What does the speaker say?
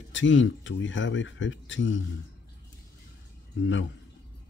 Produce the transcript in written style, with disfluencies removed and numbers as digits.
15. Do we have a 15? No.